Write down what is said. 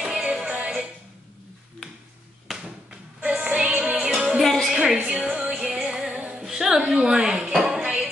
That is crazy. Shut up, you lying.